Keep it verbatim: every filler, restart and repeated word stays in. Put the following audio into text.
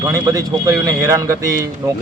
ઘણી બધી છોકરીઓને હેરાનગતિ. નોકરી.